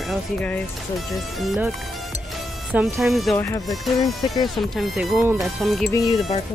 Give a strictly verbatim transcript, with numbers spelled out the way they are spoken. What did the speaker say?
Else, you guys. So just look. Sometimes they'll have the clearance sticker, sometimes they won't. That's why I'm giving you the barcode.